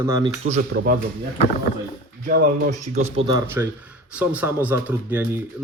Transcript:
Którzy prowadzą jakiś rodzaj działalności gospodarczej, są samozatrudnieni.